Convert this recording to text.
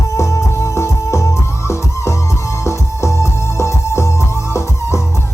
(no speech)